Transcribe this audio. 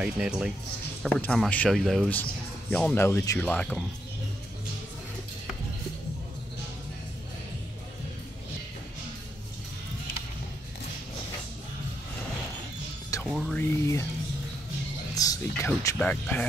Made in Italy. Every time I show you those, y'all know that you like them. Torii, let's see, Coach backpack.